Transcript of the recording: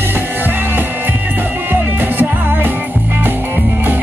Que está a punto de pasar.